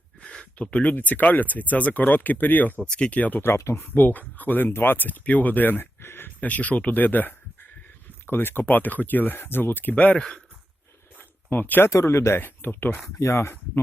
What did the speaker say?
Тобто люди цікавляться, і це за короткий період. От скільки я тут раптом був, хвилин 20, півгодини. Я ще йшов туди, де колись копати хотіли Залуцький берег. От, четверо людей. Тобто я, ну,